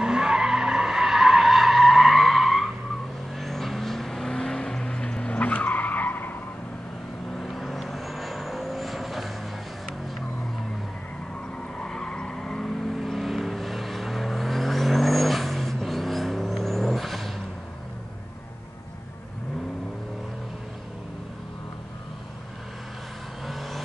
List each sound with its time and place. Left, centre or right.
0.0 s skidding: centre
3.3 s vehicle: centre; by 6.3 s left
7.3 s vehicle: centre
11.8 s vehicle: centre
12.8 s vehicle: centre
23.4 s vehicle: centre